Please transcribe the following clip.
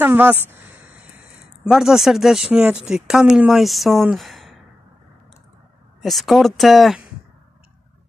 Witam Was bardzo serdecznie, tutaj Kamil Majson, Escorte.